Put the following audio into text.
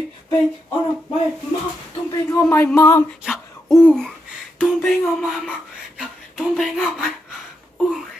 Bang on my mom. Don't bang on my mom. Yeah. Ooh. Don't bang on my mom. Yeah. Don't bang on my. Ooh.